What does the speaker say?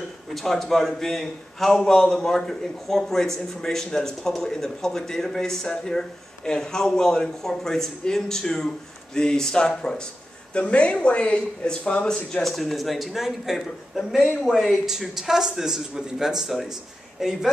We talked about it being how well the market incorporates information that is public in the public database set here, and how well it incorporates it into the stock price. The main way, as Fama suggested in his 1990 paper, the main way to test this is with event studies. And event